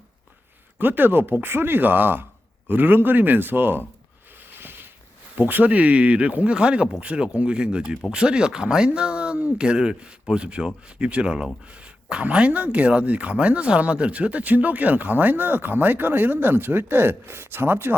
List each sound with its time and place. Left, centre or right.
0.8 s speech: right
4.4 s a sound: right
5.4 s speech: right